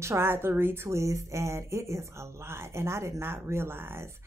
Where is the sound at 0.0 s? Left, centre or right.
Right.